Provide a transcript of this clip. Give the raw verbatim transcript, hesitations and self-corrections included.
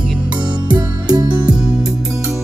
Nghìn.